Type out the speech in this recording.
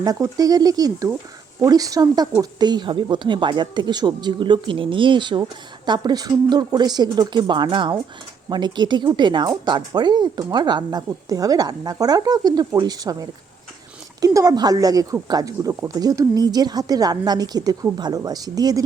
রান্না করতে গেলে কিন্তু পরিশ্রমটা করতেই হবে। প্রথমে বাজার থেকে সবজিগুলো কিনে নিয়ে এসো, তারপরে সুন্দর করে সেগুলোকে বানাও, মানে কেটে কুটে নাও, তারপরে তোমার রান্না করতে হবে। রান্না করাটাও কিন্তু পরিশ্রমের, কিন্তু আমার ভালো লাগে খুব কাজগুলো করতে, যেহেতু নিজের হাতে রান্না আমি খেতে খুব ভালোবাসি। দিয়ে দিলাম।